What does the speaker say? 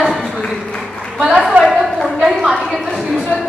विश्वजित, मला असं वाटतं कोणत्याही मालिकेचं शीर्षक.